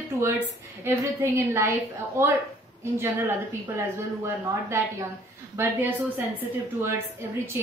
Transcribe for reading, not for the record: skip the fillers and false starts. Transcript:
Towards everything in life, or in general other people as well who are not that young, but they are so sensitive towards every change.